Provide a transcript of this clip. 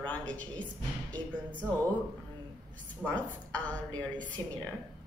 Languages, even though words are really similar.